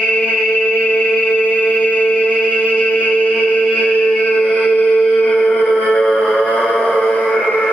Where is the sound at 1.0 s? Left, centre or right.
Left.